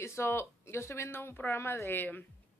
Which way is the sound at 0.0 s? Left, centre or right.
Left.